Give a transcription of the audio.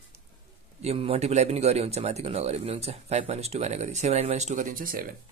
यो multiply पनि गरे हुन्छ, माथिको नगरे पनि हुन्छ। 5 माइनस 2 भनेको कति? 7, 9 माइनस 2 कति हुन्छ? 7।